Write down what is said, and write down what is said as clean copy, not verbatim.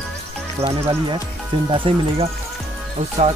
पुराने वाली है, सेम वैसे ही मिलेगा। और साथ।